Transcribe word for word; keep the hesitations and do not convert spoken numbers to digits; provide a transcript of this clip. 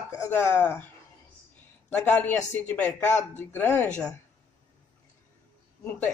Da, da galinha assim de mercado, de granja, não tem,